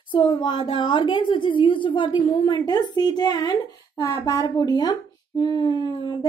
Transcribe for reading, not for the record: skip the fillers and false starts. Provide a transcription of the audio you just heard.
So the organs which is used for the movement is setae and parapodium.